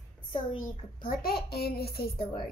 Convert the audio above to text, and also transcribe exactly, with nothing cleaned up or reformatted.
So you could put it in, it says the word.